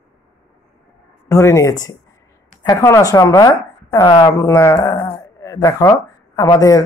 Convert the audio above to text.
ধরে নিয়েছি। এখন আসো আমরা দেখো আমাদের।